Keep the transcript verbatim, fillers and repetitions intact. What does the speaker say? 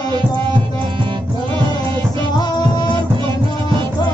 د سهار.